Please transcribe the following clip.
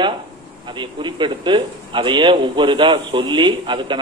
அதைய குறிப்பெடுத்து அதைய ஒவ்வொரு இதா சொல்லி அதுக்கான.